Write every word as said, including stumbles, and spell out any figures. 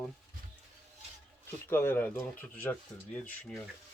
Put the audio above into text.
Tutkal herhalde onu tutacaktır diye düşünüyorum.